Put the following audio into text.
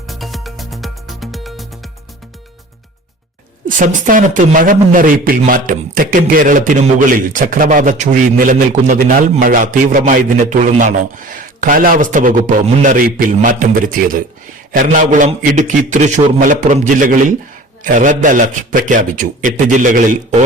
സംസ്ഥാനത്ത് മഴ മുന്നറിയിപ്പിൽ മാറ്റം. തെക്കൻ കേരളത്തിനു മുകളിൽ ചക്രവാത ചുഴി നിലനിൽക്കുന്നതിനാൽ മഴ തീവ്രമായതിനെ തുടർന്നാണ് കാലാവസ്ഥ വകുപ്പ് മുന്നറിയിപ്പിൽ മാറ്റം വരുത്തിയത്. എറണാകുളം, ഇടുക്കി, തൃശൂർ, മലപ്പുറം ജില്ലകളിൽ റെഡ് അലർട്ട് പ്രഖ്യാപിച്ചു. 8 ജില്ലകളിൽ.